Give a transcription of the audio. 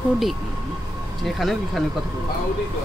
Hoodie. এখানে কথা বলবো।